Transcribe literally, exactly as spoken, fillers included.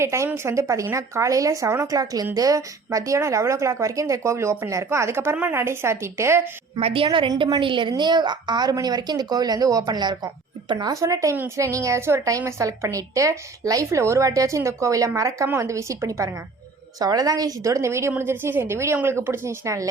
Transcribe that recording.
Timings வந்து பார்த்தீங்கன்னா காலையில் செவன் ஓ கிளாக்லேருந்து மத்தியானம் லெவன் ஓ கிளாக் வரைக்கும் இந்த கோவில் ஓப்பனில் இருக்கும். அதுக்கப்புறமா நடை சாத்திட்டு மத்தியானம் ரெண்டு மணிலேருந்து ஆறு மணி வரைக்கும் இந்த கோவில் வந்து ஓப்பனில் இருக்கும். இப்போ நான் சொன்ன டைமிங்ஸில் நீங்கள் ஏதாச்சும் ஒரு டைமை செலக்ட் பண்ணிவிட்டு லைஃப்பில் ஒரு வாட்டியாச்சும் இந்த கோவிலை மறக்காமல் வந்து விசிட் பண்ணி பாருங்கள். ஸோ அவ்வளோதாங்க. இதோட இந்த வீடியோ முடிஞ்சிருச்சு. ஸோ இந்த வீடியோ உங்களுக்கு பிடிச்சிருந்துச்சுன்னா.